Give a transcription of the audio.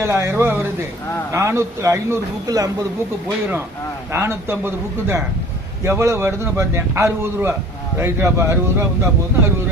7000 ரூபா வருது. 400 500 புக்கில் 50 புக்கு போயிடும். 450 புக்கு தான். எவ்வளவு வருதுன்னு பார்த்தேன், 60 ரூபா. ரைட்டாப்பா, 60 ரூபா வந்தா போதும், 60 ரூபா.